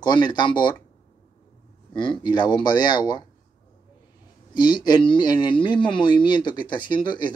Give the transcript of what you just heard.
con el tambor y la bomba de agua, y en el mismo movimiento que está haciendo es